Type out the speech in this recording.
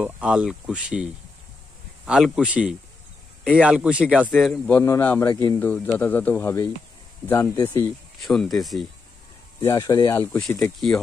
আলকুশি। আলকুশি, এই আলকুশি গাছের বর্ণনা আমরা কিন্তু যথাযথভাবেই জানতেছি, শুনতেছি যে আসলে আলকুশিতে কি।